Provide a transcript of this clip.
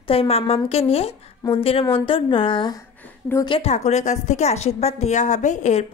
তাই মাম্মামকে নিয়ে মন্দিরের মধ্যে ঢুকে ঠাকুরের কাছ থেকে আশীর্বাদ দেওয়া হবে।